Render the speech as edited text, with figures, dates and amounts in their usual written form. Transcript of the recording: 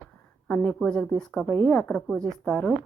అన్ని పూజకు తీసుకుపోయి అక్కడ పూజిస్తారు.